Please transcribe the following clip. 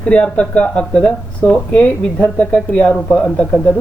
ಕ್ರಿಯಾರ್ಥಕ ಆಗ್ತದ. So A ವಿದ್ಯಾರ್ಥಕ ಕ್ರಿಯಾರೂಪ ಅಂತಕ್ಕಂಥದ್ದು.